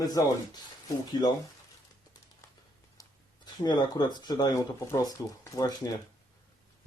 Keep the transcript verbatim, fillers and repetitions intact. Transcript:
Zeolit pół kilo. W Trzmielu akurat sprzedają to po prostu właśnie.